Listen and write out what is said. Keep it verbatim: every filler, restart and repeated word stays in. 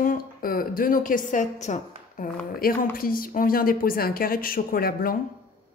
De nos caissettes est remplie, on vient déposer un carré de chocolat blanc.